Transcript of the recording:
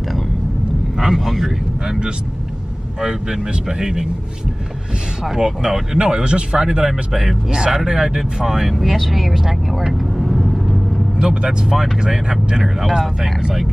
Though. I'm hungry. I've been misbehaving. Hardcore. Well, no, it was just Friday that I misbehaved. Yeah. Saturday I did fine. Well, yesterday you were snacking at work. No, but that's fine because I didn't have dinner. That was the thing. It's like,